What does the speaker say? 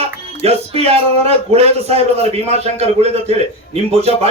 SP ಯಾರದಾರ? ಗುಳೇದ ಸಾಹೇಬ್ರ ಅದಾರ, ಭೀಮಾಶಂಕರ್ ಗುಳೇದ ಅಂತ ಹೇಳಿ. ನಿಮ್ ಬಹುಶಃ.